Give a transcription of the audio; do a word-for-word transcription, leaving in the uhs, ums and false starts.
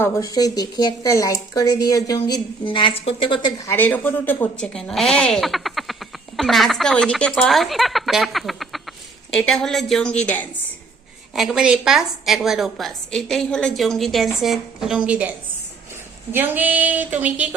অবশ্যই দেখে একটা লাইক করে দিও। জঙ্গি নাচ করতে করতে ঘাড়ের ওপর উঠে পড়ছে কেন? এই, নাচটা ওইদিকে কর। দেখো, এটা হলো জঙ্গি ড্যান্স। একবার এ পাস, একবার ও পাস, এটাই হলো জঙ্গি ড্যান্সের লুঙ্গি ড্যান্স। জঙ্গি, তুমি কি?